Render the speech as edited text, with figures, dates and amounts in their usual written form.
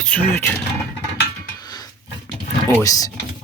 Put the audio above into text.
Працюють. Ось.